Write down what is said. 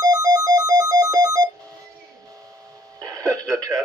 This is a test.